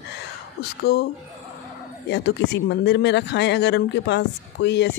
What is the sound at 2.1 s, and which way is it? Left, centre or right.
Speech, left.